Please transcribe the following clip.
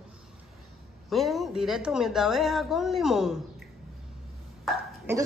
Miren, directo miel de abeja con limón. Entonces,